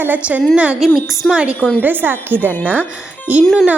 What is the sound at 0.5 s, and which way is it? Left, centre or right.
Speech, centre.